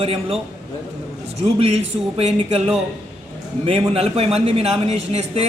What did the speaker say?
ఆధ్వర్యంలో Jubilee hills ఉప ఎన్నికల్లో మేము 40 మంది మీ నామినేషన్ వేస్తే.